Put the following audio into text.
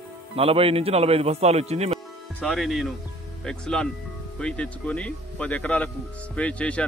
40 నుంచి 45 బస్తాలు వచ్చింది. ఒకసారి నేను ఎక్స్లాన్ పోయి తెచ్చుకొని 10 ఎకరాలకు స్ప్రే చేశాను.